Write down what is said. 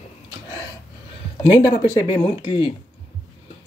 Nem dá pra perceber muito que.